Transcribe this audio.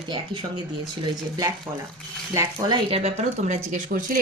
একই সঙ্গে দিয়েছিল এই যে ব্ল্যাক পলা, ব্ল্যাক পলা, এটার ব্যাপারেও তোমরা জিজ্ঞেস করছিলে।